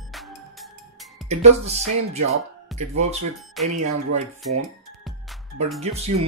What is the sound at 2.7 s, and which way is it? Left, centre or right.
Music, centre.